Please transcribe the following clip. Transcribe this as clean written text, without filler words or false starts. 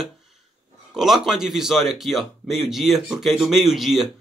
Coloca uma divisória aqui, ó, meio-dia, porque aí do meio-dia.